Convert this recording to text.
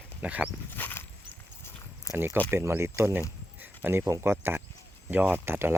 นะครับ อันนี้ก็เป็นมะลิต้นหนึ่ง อันนี้ผมก็ตัดยอดตัดอะไร